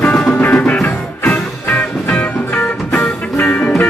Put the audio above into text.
(no speech)